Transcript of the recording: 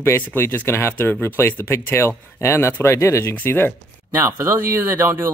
Basically just going to have to replace the pigtail, and that's what I did, as you can see there. Now, for those of you that don't do a